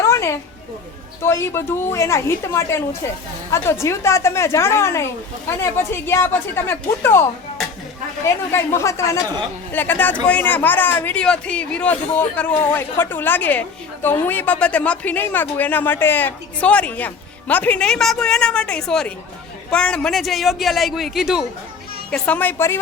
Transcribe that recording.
કરો ને તો એ બધું એના હિત માટેનું છે. આ તો જીવતા તમે જાણો નહીં અને પછી ગયા પછી તમે કૂટો, એનું કઈ મહત્વ નથી. એટલે કદાચ કોઈને મારા વિડીયોથી વિરોધ કરવો હોય, ખોટું લાગે તો હું એ બાબતે માફી નહીં માગું, એના માટે સોરી. એમ માફી નહીં માગું એના માટે સોરી, પણ મને જે યોગ્ય લાગ્યું એ કીધું કે સમય પરિવાર.